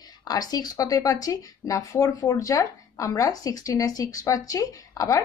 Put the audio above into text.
আর 6 কতই পাচ্ছি না 4 4 যার আমরা 16-এ 6 পাচ্ছি, আবার।